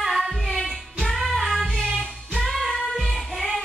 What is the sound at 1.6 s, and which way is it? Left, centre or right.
Music, centre.